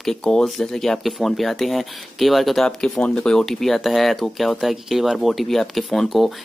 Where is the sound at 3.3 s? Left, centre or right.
Centre.